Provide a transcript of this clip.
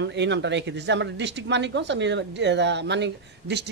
এই নামটা রেখে দিয়েছি। আমার ডিস্ট্রিক্ট মানিকগঞ্জ, আমি মানিক ডিস্ট্রিক্ট।